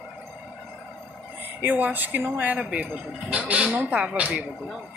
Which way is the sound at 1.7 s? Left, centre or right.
Right.